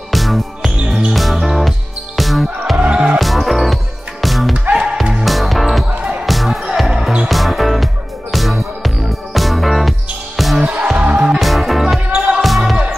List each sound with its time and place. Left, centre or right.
0.1 s music: centre
2.1 s basketball bounce: centre
2.8 s music: right
3.2 s music: centre
7.2 s music: centre
10.6 s music: right
11.3 s music: centre
12.4 s basketball bounce: centre